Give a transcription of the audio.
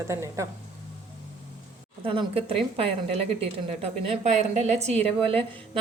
തന്നെ കേട്ടോ. അതാ നമുക്ക് ഇത്രയും പയറിന്റെ ഇല കിട്ടിയിട്ടുണ്ട് കേട്ടോ. പിന്നെ പയറിന്റെ ഇല ചീര പോലെ.